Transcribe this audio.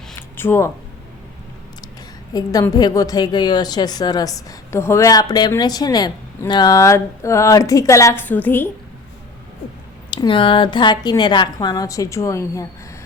જુઓ, એકદમ ભેગો થઈ ગયો છે સરસ. તો હવે આપણે એમને છે ને અડધી કલાક સુધી ઢાંકીને રાખવાનો છે. જુઓ અહીંયા.